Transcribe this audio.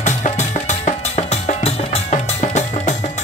(no speech)